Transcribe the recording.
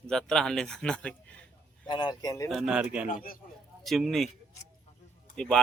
जत्रा आणली नारकी आणली चिमणी. ही.